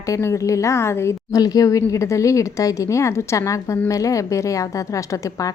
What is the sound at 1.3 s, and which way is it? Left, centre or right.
A woman's voice, left.